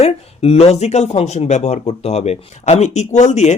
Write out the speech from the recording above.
Logical function ব্যবহার করতে হবে। আমি ইকুয়াল দিয়ে।